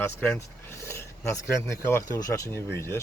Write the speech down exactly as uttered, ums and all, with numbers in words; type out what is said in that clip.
Na skręt, na skrętnych kołach to już raczej nie wyjdziesz.